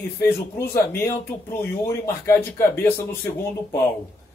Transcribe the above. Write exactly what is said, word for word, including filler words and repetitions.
E fez o cruzamento para o Yuri marcar de cabeça no segundo pau.